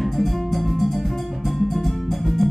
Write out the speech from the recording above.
(no speech)